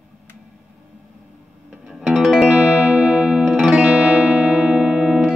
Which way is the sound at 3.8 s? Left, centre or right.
Right.